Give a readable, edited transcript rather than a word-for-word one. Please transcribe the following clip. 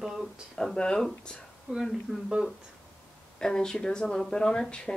Boat. A boat. We're going to do some boat. And then she does a little bit on her chin.